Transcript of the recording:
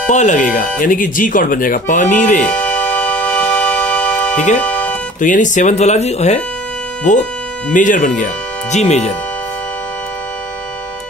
प लगेगा, यानी कि जी कॉर्ड बन जाएगा, प मी रे। ठीक है, तो यानी सेवंथ वाला जो है वो मेजर बन गया, जी मेजर।